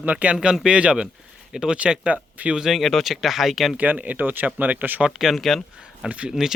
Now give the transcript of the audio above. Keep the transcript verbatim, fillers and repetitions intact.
আপনার can can পেয়ে যাবেন। এটা হচ্ছে একটা ফিউজিং, এটা হচ্ছে একটা high can can, এটা হচ্ছে আপনার একটা short can can, আর নিচে।